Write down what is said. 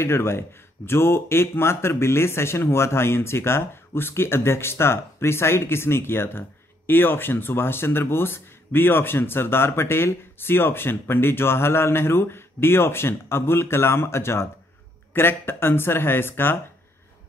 Bye जो एकमात्र village session हुआ था आईएनसी का, उसकी अध्यक्षता प्रिसाइड किसने किया था? A option Subhash Chandra Bose, B option Sardar Patel, C option Pandit Jawaharlal Nehru, D option Abul Kalam Azad. Correct answer है इसका।